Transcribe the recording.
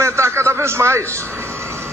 Aumentar cada vez mais.